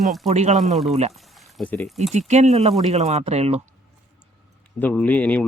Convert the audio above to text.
പൊടികളൊന്നും ഇടൂല. അത് ശരി. ഈ ചിക്കനിലുള്ള പൊടികൾ മാത്രമേ ഉള്ളൂ. ഇത് ഉള്ളി ഇനി.